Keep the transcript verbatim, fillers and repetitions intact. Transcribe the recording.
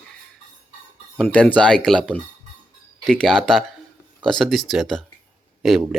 पण त्यांचं ऐकलं आपण. ठीक आहे, आता कसं दिसतोय आता? ए बुबड्या.